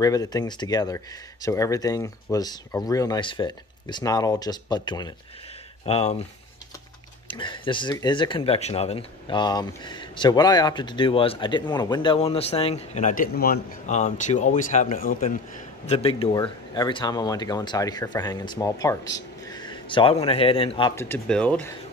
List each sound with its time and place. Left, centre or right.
0.0 s speech: centre
7.2 s speech: centre; by 15.3 s left
15.9 s speech: left
20.9 s speech: centre